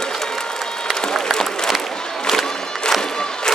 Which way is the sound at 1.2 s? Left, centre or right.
Centre.